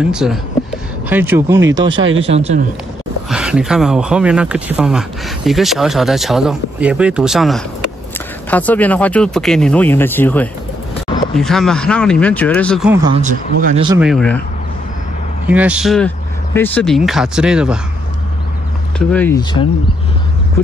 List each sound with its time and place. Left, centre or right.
0.0 s speech: centre
3.3 s speech: centre
13.2 s speech: right
13.9 s speech: centre
15.4 s speech: centre
18.9 s speech: centre